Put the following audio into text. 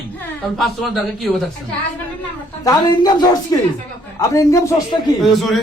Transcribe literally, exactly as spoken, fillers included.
তারপর পাঁচ মাস ঢাকা কি হবে থাকছেন? তাহলে ইনকাম সোর্স কি? আপনার ইনকাম সোর্সটা কি? চুরি।